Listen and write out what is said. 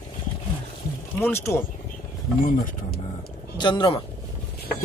Moonstone. Moonstone, हाँ। चंद्रमा।